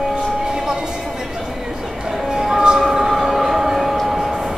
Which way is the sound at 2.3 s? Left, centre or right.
Centre.